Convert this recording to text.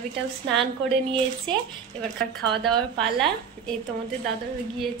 এটাও স্নান করে নিয়েছে, এবার খাওয়া দাওয়ার পালা। এই তোমাদের দাদারও গিয়েছে।